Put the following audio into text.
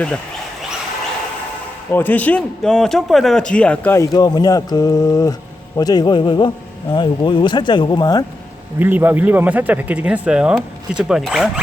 된다. 대신 점프하다가 뒤에 아까 이거 뭐냐, 그 뭐죠, 이거 요거 살짝 요거만 wheelie bar만 살짝 벗겨지긴 했어요. 뒤점프하니까.